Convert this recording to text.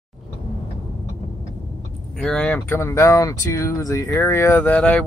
Here I am coming down to the area that I